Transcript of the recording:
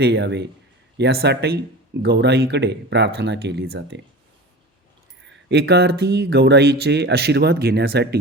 यावे यासाठी गौराईकडे प्रार्थना केली जाते. एका अर्थी गौराईचे आशीर्वाद घेण्यासाठी.